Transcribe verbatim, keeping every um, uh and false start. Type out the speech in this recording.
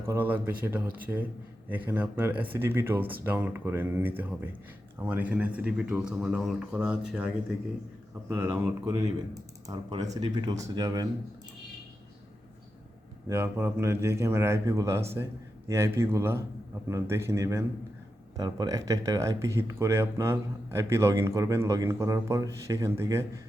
করা লাগবে সেটা হচ্ছে এখানে আপনার ACDP tools download করে নিতে হবে। আমার এখানে এসিডিপি টুলস আমার ডাউনলোড করা আছে আগে থেকে, আপনারা ডাউনলোড করে নেবেন। তারপর এসিডিপি টুলসে যাবেন, যাওয়ার পর আপনার যে ক্যামেরা আইপিগুলো আছে এই আইপিগুলো আপনার দেখে নেবেন। তারপর একটা একটা আইপি হিট করে আপনার IP log in করবেন। লগ ইন করার পর সেখান থেকে।